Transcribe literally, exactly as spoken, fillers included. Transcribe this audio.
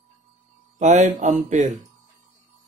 five ampere.